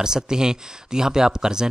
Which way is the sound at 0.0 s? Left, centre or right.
Right.